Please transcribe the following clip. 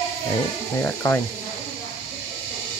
Đấy, mấy coin này.